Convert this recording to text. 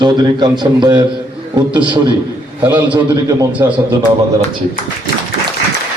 চৌধুরী কাঞ্চন ভাইয়ের উত্তরসূরি হেলাল চৌধুরীকে মঞ্চে আসার জন্য আহ্বান জানাচ্ছি।